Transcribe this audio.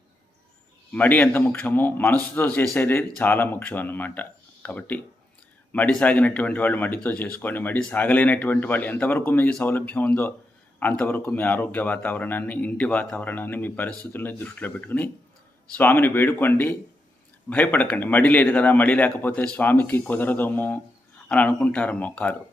మడి ఎంత ముఖ్యమో మనసుతో చేసేది చాలా ముఖ్యం అన్నమాట. కాబట్టి మడి సాగినటువంటి వాళ్ళు మడితో చేసుకోండి. మడి సాగలేనటువంటి వాళ్ళు ఎంతవరకు మీకు సౌలభ్యం ఉందో అంతవరకు మీ ఆరోగ్య వాతావరణాన్ని, ఇంటి వాతావరణాన్ని, మీ పరిస్థితుల్ని దృష్టిలో పెట్టుకుని స్వామిని వేడుకోండి. భయపడకండి. మడి లేదు కదా, మడి లేకపోతే స్వామికి కుదరదేమో అని అనుకుంటారేమో, కాదు.